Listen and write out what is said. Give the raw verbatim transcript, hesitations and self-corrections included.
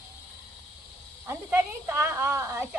అందుకని ఆ- ఆ-